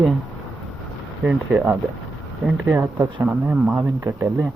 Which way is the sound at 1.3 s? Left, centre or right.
Centre.